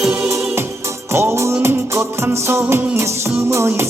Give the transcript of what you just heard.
고운 꽃 한 송이 숨어.